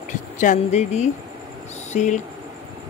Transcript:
Chanderi silk.